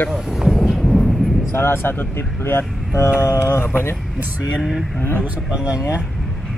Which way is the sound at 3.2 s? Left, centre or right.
Left.